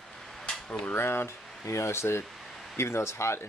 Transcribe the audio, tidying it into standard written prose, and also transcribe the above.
Roll it around. You notice that even though it's hot